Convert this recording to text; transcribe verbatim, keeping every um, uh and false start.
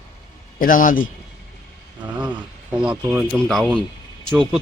এটা মাদি। হ্যাঁ, কমা তো একদম ডাউন, চোখও।